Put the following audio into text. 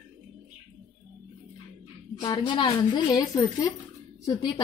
பாருங்க, நான் வந்து லேஸ் வச்சு சுற்றி.